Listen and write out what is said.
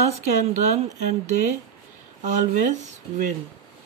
Can run and they always win.